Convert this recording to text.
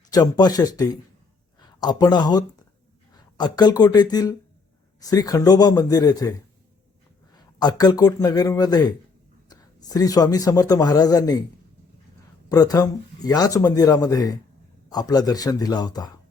चंपाषष्ठी. आपण आहोत अक्कलकोट येथील श्री खंडोबा मंदिर येथे. अक्कलकोट नगरमध्ये श्री स्वामी समर्थ महाराजांनी प्रथम याच मंदिरामध्ये आपला दर्शन दिला होता.